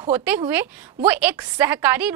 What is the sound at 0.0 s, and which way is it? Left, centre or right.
A woman's voice, centre.